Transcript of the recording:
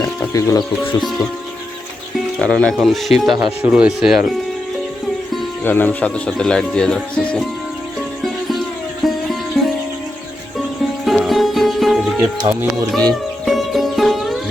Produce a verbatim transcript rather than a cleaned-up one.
পাখিগুলো খুব সুস্থ, কারণ এখন শীত আহা শুরু হয়েছে, আর এখানে আমি সাথে সাথে লাইট দিয়ে রাখতেছি। এদিকে ফার্মি মুরগি।